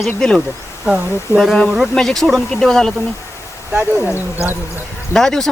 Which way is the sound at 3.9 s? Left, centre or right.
Left.